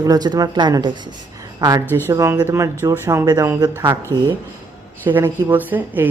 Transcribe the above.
এগুলো হচ্ছে তোমার ক্লাইনোট্যাক্সিস। আর যেসব অঙ্গে তোমার জোর সংবেদ অঙ্গ থাকে সেখানে কি বলছে, এই